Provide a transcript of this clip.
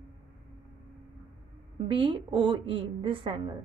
BOE, this angle.